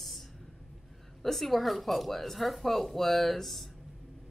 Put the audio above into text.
Let's see what her quote was. Her quote was,